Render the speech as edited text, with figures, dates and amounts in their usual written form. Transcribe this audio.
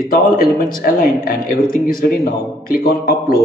With all elements aligned and everything is ready now, click on upload.